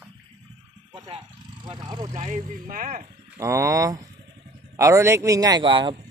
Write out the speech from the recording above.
ว่าจะเอารถใหญ่วิ่งมา อ๋อ เอารถเล็กวิ่งง่ายกว่าครับ